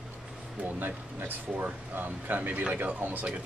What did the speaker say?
Well, next four, kind of maybe like almost like a.